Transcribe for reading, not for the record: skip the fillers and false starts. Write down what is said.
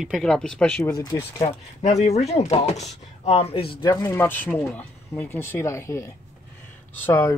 Pick it up, especially with the discount. Now the original box is definitely much smaller. We can see that here. So.